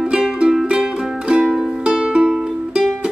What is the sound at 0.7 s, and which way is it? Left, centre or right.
Music, centre.